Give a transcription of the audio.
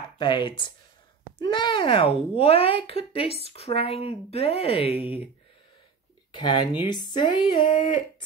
Bed. Now, where could this crane be? Can you see it?